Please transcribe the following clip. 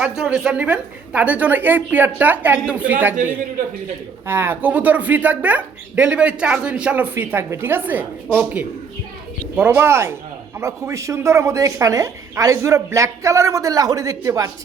জন্য রেসার নেবেন তাদের জন্য এই পেয়ারটা একদম ফ্রি থাকবে। ডেলিভারিটা ফ্রি থাকবে। হ্যাঁ, কবুতর ফ্রি থাকবে, ডেলিভারি চার্জ ইনশাল্লাহ ফ্রি থাকবে, ঠিক আছে? ওকে বড় ভাই, আমরা খুবই সুন্দরের মধ্যে এখানে আরেক জোড়া ব্ল্যাক কালারের মধ্যে লাহোরি দেখতে পাচ্ছি।